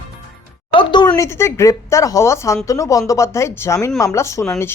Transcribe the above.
নিয়োগ দুর্নীতিতে গ্রেপ্তার হওয়া শান্তনু বন্দ্যোপাধ্যায়ের জামিন মামলার শুনানি।